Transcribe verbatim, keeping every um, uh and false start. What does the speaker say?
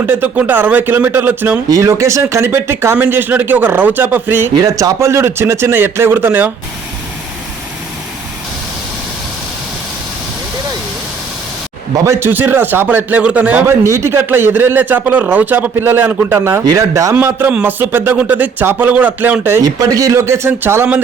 ఎత్తుక్కుంటూ అరవై కిలోమీటర్లు వచ్చినాం. ఈ లొకేషన్ కనిపెట్టి కామెంట్ చేసినోడికి ఒక రవ్వు చేప ఫ్రీ. ఈడ చేపలు చూడు చిన్న చిన్న ఎట్లా ఎగురుతున్నాయో. బాబాయ్ చూసిర్రా చేపలు ఎట్లా ఎగురుతున్నాయి? బాబాయ్ నీటికి అట్లా ఎదురెళ్ళే చేపలు రవ్వు చేప పిల్లలే అనుకుంటానా. ఈడ డ్యామ్ మాత్రం మస్తు పెద్దగా ఉంటది, చేపలు కూడా అట్లే ఉంటాయి. ఇప్పటికీ ఈ లొకేషన్ చాలా మంది.